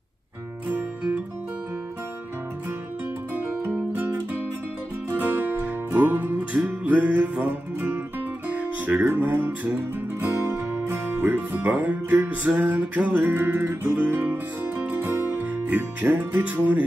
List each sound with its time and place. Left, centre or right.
0.7 s music: right
3.6 s music: right